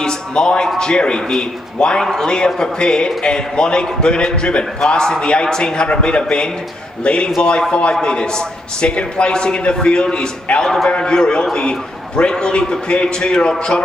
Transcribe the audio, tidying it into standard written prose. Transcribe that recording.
Is My Jerry, the Wayne Lear prepared and Monique Burnett driven, passing the 1800 metre bend, leading by 5 metres. Second placing in the field is Aldebaran Uriel, the Brett Lilly prepared 2-year-old trotter.